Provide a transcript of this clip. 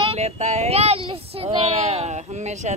लेता है और हमेशा।